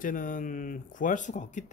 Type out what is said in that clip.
이제는 구할 수가 없기.